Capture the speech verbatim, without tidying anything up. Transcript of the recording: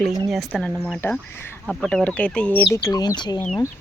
Clean చేస్తానన్నమాట. అప్పటి వరకు అయితే ఏది క్లీన్ చేయను.